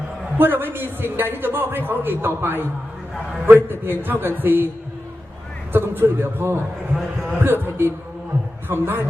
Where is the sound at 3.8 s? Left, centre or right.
Right.